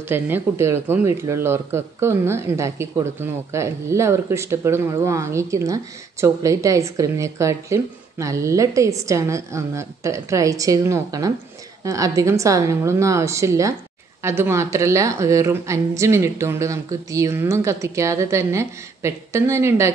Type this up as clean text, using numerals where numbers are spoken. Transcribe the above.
തന്നെ കുട്ടികൾക്കും വീട്ടിലുള്ളവർക്കൊക്കെ ഒന്ന് ഉണ്ടാക്കി കൊടുത്ത് നോക്കുക. എല്ലാവർക്കും ഇഷ്ടപ്പെടും. നമ്മൾ വാങ്ങിക്കുന്ന ചോക്ലേറ്റ് ഐസ്ക്രീമിനെക്കാട്ടിലും നല്ല ടേസ്റ്റാണ്. ഒന്ന് ട്രൈ ചെയ്ത് നോക്കണം. അധികം സാധനങ്ങളൊന്നും ആവശ്യമില്ല. അതുമാത്രമല്ല, വെറും 5 മിനിറ്റ് കൊണ്ട് നമുക്ക് തീയൊന്നും കത്തിക്കാതെ തന്നെ പെട്ടെന്ന് തന്നെ ഉണ്ടാക്കി.